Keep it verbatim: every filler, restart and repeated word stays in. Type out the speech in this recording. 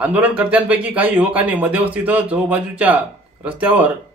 आंदोलनकर्त्यांपैकी काही युवकांनी मध्यवस्तीसह चौबाजूच्या रस्त्यावर.